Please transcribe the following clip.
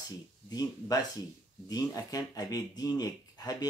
باسی دین ئەکەن ئەبێ دینێک هەبێ.